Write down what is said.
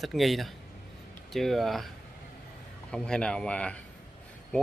Thích nghi thôi chứ không thể nào mà.